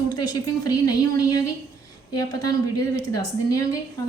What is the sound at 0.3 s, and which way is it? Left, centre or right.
A woman's voice, centre.